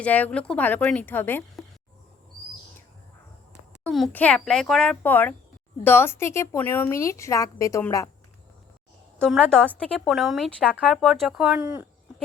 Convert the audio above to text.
জায়গাগুলো খুব ভালো করে নিতে হবে। মুখে অ্যাপ্লাই করার পর 10 থেকে 15 মিনিট রাখবে তোমরা। 10 থেকে 15 মিনিট রাখার পর যখন